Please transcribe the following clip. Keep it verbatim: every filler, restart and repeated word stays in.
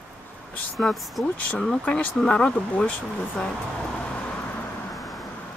шестнадцать лучше, ну, конечно, народу больше влезает.